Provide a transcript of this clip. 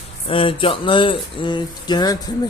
Canları genel.